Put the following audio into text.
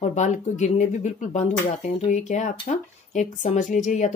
और बाल गिरने भी बिल्कुल बंद हो जाते हैं। तो ये क्या है आपका एक समझ लीजिए या तो।